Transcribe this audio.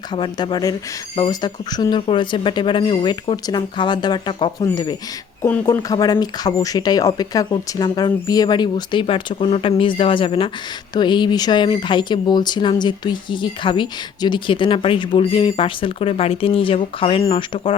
খাবার দাবারের ব্যবস্থা খুব সুন্দর করেছে। বাট এবার আমি ওয়েট করছিলাম খাবার দাবারটা কখন দেবে, কোন কোন খাবার আমি খাবো সেটাই অপেক্ষা করছিলাম, কারণ বিয়ে বাড়ি বুঝতেই পারছো কোনোটা মিস দেওয়া যাবে না। তো এই বিষয়ে আমি ভাইকে বলছিলাম যে তুই কী কী খাবি, যদি খেতে না পারিস বলবি, আমি পার্সেল করে বাড়িতে নিয়ে যাব, খাবার নষ্ট করা।